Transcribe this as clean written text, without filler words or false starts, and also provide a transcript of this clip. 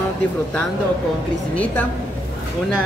Disfrutando con Cristinita, una